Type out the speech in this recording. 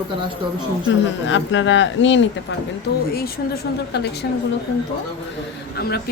দোকান আসলে অবশ্যই ইনশাআল্লাহ পাবেন। আপনারা নিয়ে নিতে পারবেন। তো এই সুন্দর সুন্দর কালেকশনগুলো কিন্তু আমরা।